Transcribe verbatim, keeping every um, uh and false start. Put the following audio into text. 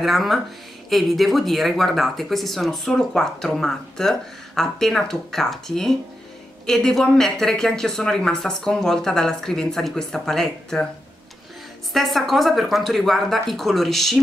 E vi devo dire, guardate, questi sono solo quattro matte appena toccati e devo ammettere che anch'io sono rimasta sconvolta dalla scrivenza di questa palette. Stessa cosa per quanto riguarda i colori.